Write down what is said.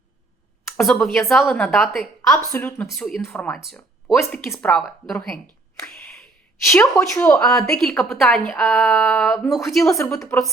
Зобов'язали надати абсолютно всю інформацію. Ось такі справи, дорогенькі. Ще хочу декілька питань. Ну, хотіла зробити про